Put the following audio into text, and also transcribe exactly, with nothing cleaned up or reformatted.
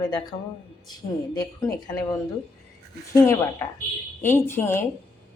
দেখাবো ঝিঙে। দেখুন এখানে বন্ধু ঝিঙে বাটা। এই ঝিঙে।